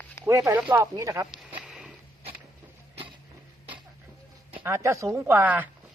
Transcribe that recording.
คุยไปรอบๆนี้นะครับ อาจจะสูงกว่า